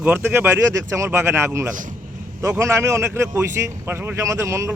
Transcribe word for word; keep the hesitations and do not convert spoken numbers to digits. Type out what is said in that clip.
ঘর থেকে বাইরে দেখছে আমার বাগানে আগুন লাগানো। তখন আমি অনেকরে কইছি, পাশাপাশি আমাদের মন্ডল।